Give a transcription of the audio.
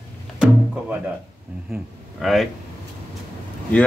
Cover that. Right? Yeah.